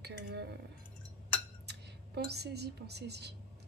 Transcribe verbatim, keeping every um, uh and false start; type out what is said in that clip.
Euh, pensez-y, pensez-y.